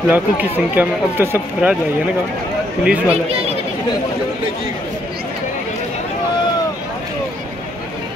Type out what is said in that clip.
लाखों की संख्या में। अब तो सब फरार जाइए ना पुलिस वाला।